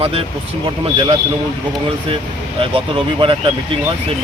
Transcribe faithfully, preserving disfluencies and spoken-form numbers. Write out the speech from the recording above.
আমাদের পশ্চিম বর্ধমান জেলা তৃণমূল যুব কংগ্রেসের আহ, গত রবিবার একটা মিটিং হয়। সেই।